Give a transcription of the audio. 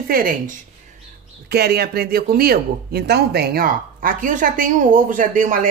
Diferente. Querem aprender comigo? Então vem, ó. Aqui eu já tenho um ovo, já dei uma leve.